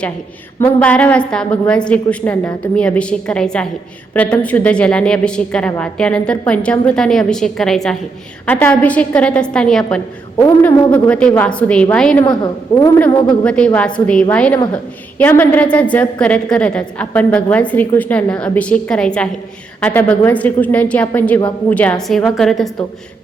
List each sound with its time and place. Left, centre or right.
0.6 s a woman's voice: centre
10.3 s a woman's voice: centre
10.9 s a woman's voice: centre
12.2 s a woman's voice: centre
13.4 s a woman's voice: centre